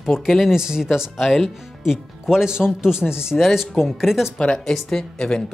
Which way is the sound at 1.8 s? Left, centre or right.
Centre.